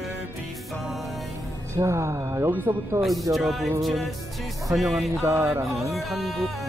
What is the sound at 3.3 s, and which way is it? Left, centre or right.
Music, centre.